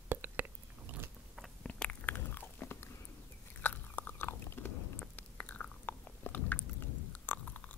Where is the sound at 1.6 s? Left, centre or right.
Centre.